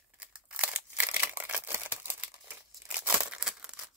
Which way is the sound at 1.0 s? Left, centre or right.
Right.